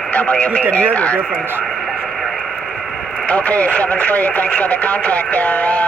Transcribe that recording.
You can hear the difference. Okay, 7-3, thanks for the contact there.